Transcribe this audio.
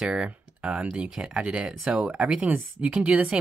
Then you can edit it. So everything's, you can do the same.